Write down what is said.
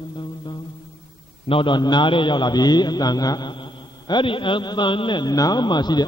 တောင်တောင်နောက်တော့နားထဲရောက်လာပြီအတန်ကအဲ့ဒီအတန်နဲ့နားမှာရှိတဲ့။